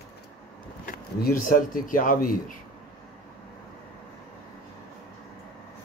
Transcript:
ودي رسالتك يا عبير.